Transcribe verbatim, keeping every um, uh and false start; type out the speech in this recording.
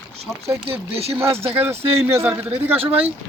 সবচাইতে বেশি মাছ দেখা যাচ্ছে এই নেজার ভিতরে। এদিকে আসো ভাই।